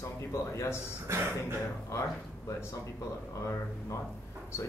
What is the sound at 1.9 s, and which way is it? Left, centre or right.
Speech, left.